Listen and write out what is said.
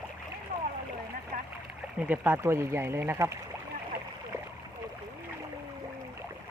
ไม่รอเราเลยนะคะ มีแต่ปลาตัวใหญ่ๆเลยนะครับ เนี่ยค่ะโอ้โห